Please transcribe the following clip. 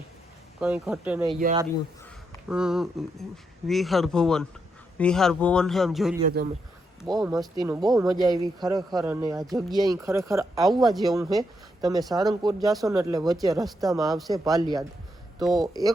કંઈ ઘટે નહીં યાર. વિહાર ભુવન, વિહાર ભુવન છે, આમ જોઈ લ્યો તમે. બહુ મસ્તીનું, બહુ મજા આવી ખરેખર. અને આ જગ્યાએ ખરેખર આવવા જેવું છે. તમે સાળંગપુર જાશો ને એટલે વચ્ચે રસ્તામાં આવશે પાલિયાદ, તો એક.